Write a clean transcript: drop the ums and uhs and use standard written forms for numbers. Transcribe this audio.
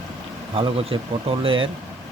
ভালো করছে পটলের।